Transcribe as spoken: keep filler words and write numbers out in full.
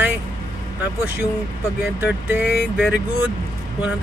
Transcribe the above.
Tapos yung pag-entertain, very good. one hundred.